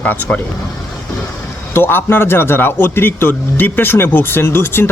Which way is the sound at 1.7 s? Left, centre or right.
Left.